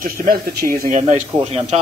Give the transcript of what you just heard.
Just to melt the cheese and get a nice coating on top.